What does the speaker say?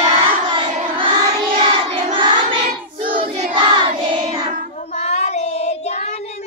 हमारी आत्मा में सूझता देना। हमारे ज्ञान।